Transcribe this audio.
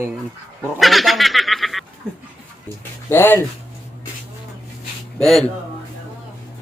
Puro ka utang. Bel! Bel!